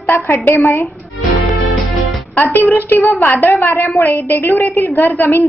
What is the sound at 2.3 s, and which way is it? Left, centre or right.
A woman's voice, left.